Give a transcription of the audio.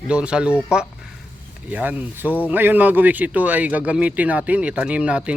Doon sa lupa. Yan. So ngayon mga gawiks, ito ay gagamitin natin, itanim natin.